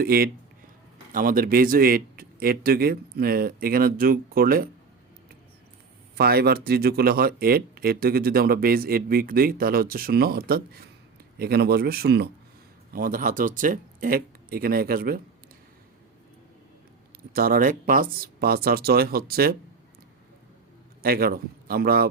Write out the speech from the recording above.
8, আমাদের বেজও 8, 8 থেকে এখানে যোগ করলে 5 আর 3 যোগ করলে হয় 8। 8 থেকে যদি আমরা বেজ 8 বিয়োগ দিই তাহলে হচ্ছে 0, অর্থাৎ এখানে বসবে 0। আমাদের হাতে হচ্ছে 1, এখানে 1 আসবে। 4 আর 1 5, 5 আর 6 হচ্ছে 11। আমরা।